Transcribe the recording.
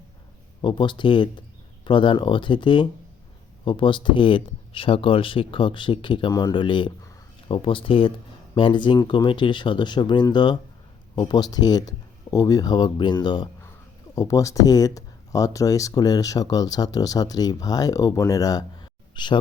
উপস্থিত প্রধান অতিথি, উপস্থিত সকল শিক্ষক শিক্ষিকা মণ্ডলী, উপস্থিত ম্যানেজিং কমিটির সদস্যবৃন্দ, উপস্থিত অভিভাবকবৃন্দ, উপস্থিত অত্র স্কুলের সকল ছাত্রছাত্রী ভাই ও বোনেরা।